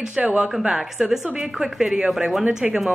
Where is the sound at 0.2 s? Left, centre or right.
Centre.